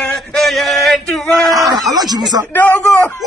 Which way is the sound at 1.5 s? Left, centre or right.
Right.